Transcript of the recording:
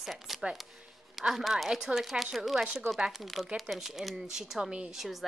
But I told the cashier, ooh, I should go back and go get them. And she told me, she was